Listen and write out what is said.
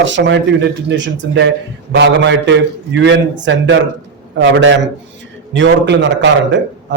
വർഷമായിട്ട് യുണൈറ്റഡ് നേഷൻസിന്റെ ഭാഗമായിട്ട് UN centre അവിടെ ന്യൂയോർക്കിൽ നടക്കാറുണ്ട്.